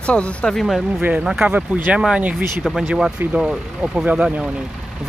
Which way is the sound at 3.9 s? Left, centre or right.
Centre.